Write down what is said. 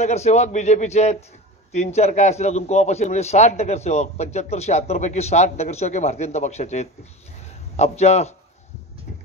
नगरसेवक बीजेपीचे आहेत, 3-4 काय असेल अजून कोऑप असेल, म्हणजे 60 नगरसेवक, 75-76 पैकी 60 नगरसेवक हे भारतीय जनता पक्षाचे आहेत. आमच्या.